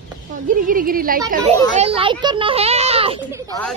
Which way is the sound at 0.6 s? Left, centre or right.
Right.